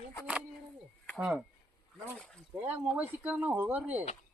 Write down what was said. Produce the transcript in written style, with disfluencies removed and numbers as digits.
ಹಾಂ. ನಾವು ಕೈಯಾಗ ಮೊಬೈಲ್ ಸಿಕ್ಕ ನಾವು ಹೋಗೋರ್ರಿ.